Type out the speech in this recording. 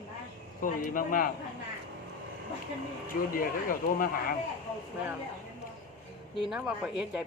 โชคดีมากๆ อยู่เดียวเขาก็โทรมาหา แม่น ดีนะว่าข่อยเอะใจ